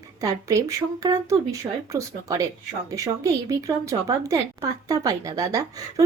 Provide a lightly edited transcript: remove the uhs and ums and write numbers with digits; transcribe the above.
তার প্রেম সংক্রান্ত বিষয়ে প্রশ্ন করেন। সঙ্গে সঙ্গেই বিক্রম জবাব দেন, পাত্তা পাই না দাদা।